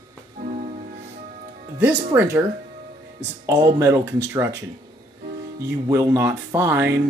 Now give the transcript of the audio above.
This printer is all metal construction. You will not find